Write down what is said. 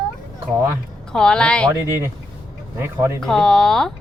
ขอ ขออะไร ขอดีๆนี่ไหนขอดีๆ ขอ